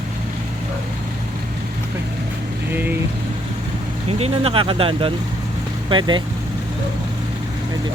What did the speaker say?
Okay. Eh, hindi na nakakadaan doon. Pwede. Pwede.